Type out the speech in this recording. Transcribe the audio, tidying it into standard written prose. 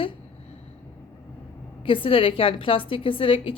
Kesilerek, yani plastiği keserek.